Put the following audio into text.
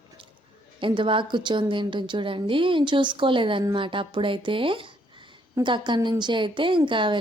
ఎంత బాగా కూర్చొని తింటుంది చూడండి. నేను చూసుకోలేదన్నమాట అప్పుడైతే. ఇంకా అక్కడి నుంచి అయితే ఇంకా.